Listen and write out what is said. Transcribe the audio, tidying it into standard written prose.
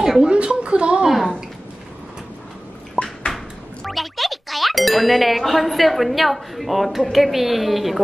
엄청 크다. 날 때릴 거야? 오늘의 컨셉은요, 도깨비이고.